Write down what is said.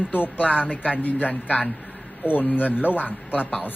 ตัวกลางในการยืนยันการโอนเงินระหว่างกระเป๋า